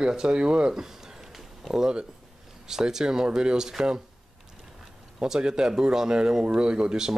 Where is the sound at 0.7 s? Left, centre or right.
Centre.